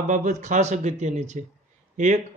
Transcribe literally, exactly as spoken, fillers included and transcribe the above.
બાબત ખાસ અગત્યની છે. એક.